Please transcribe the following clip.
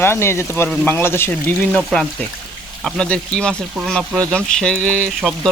নিয়ে যেতে পারবেন বাংলাদেশের বিভিন্ন প্রান্তে। আপনাদের কী মাছের পোনা প্রয়োজন সে সব।